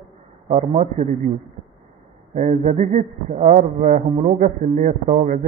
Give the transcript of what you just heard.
are much reduced. The digits are homologous، اللي هي الصوابع. زي.